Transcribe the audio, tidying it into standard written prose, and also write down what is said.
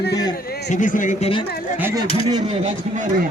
ಸದಸ್ಯರಾಗಿರ್ತಾರೆ. ಹಾಗೆ ಜೂನಿಯರ್ ರಾಜ್ಕುಮಾರ್.